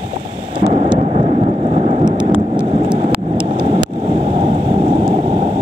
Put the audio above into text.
(no speech)